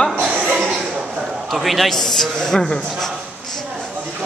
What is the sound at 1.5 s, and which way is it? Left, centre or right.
A man's voice, centre.